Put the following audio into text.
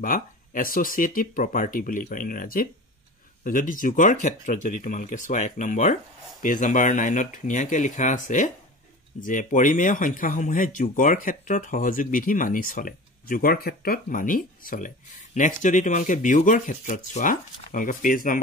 বা associative property বুলি কয় ইংৰাজীত। যদি যোগৰ ক্ষেত্ৰত যদি তোমালোকে চোৱা, 1 number page number 9ত ধুনীয়াকৈ লিখা আছে যে পৰিমেয় সংখ্যাসমূহে যোগৰ ক্ষেত্ৰত সহযোগ বিধি মানি চলে, যোগৰ ক্ষেত্ৰত মানি চলে। নেক্সট যদি তোমালোকে বিয়োগৰ ক্ষেত্ৰত চোৱা, তোমালোকে পেজ নাম্বাৰ